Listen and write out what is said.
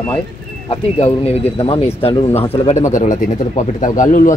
තමයි අති ගෞරවනීය විදිහට තමයි මේ ස්ථානවල උන්වහන්සේලා වැඩම කරවලා තියෙන්නේ. එතකොට අපිට තව ගල්ඔළුව.